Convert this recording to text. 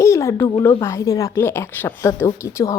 এই লাড্ডুগুলো বাইরে রাখলে এক সপ্তাহতেও কিছু হবে।